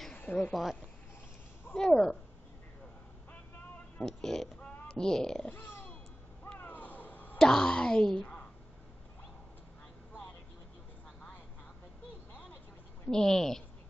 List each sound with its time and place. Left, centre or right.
0.1 s a sound: left
0.4 s speech: centre
1.8 s a woman's voice: centre
4.0 s speech: centre
5.5 s burping: left
6.6 s a sound: left
7.3 s speech: centre
13.1 s a woman's voice: centre